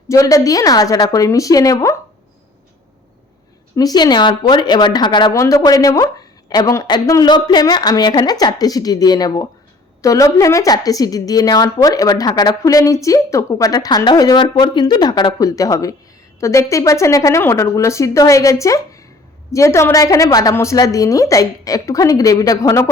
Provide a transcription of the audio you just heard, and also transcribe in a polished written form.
জলটা দিয়ে নাড়াচাড়া করে মিশিয়ে নেব। মিশিয়ে নেওয়ার পর এবার ঢাকাটা বন্ধ করে নেব এবং একদম লো ফ্লেমে আমি এখানে 4টে সিটি দিয়ে নেব। তো লো ফ্লেমে 4টে সিটি দিয়ে নেওয়ার পর এবার ঢাকাটা খুলে নিচ্ছি। তো কুকারটা ঠান্ডা হয়ে যাওয়ার পর কিন্তু ঢাকাটা খুলতে হবে। তো দেখতেই পাচ্ছেন এখানে মটরগুলো সিদ্ধ হয়ে গেছে। যেহেতু আমরা এখানে বাটা মশলা দিইনি, তাই একটুখানি গ্রেভিটা ঘন।